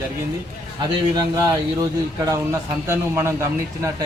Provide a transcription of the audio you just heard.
జరిగింది. అదేవిధంగా ఈరోజు ఇక్కడ ఉన్న సంతను మనం గమనించినట్టయితే.